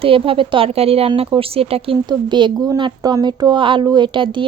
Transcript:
এভাবে তরকারি রান্না করছি। এটা কিন্তু বেগুন আর টমেটো আলু এটা দিয়ে।